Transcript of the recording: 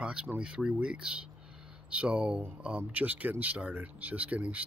Approximately 3 weeks. So just getting started,